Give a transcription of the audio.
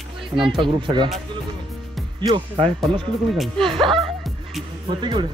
आणि आमचा ग्रुप सगळा. यो. काय 50 किलो कमी झाले? होते केवढे?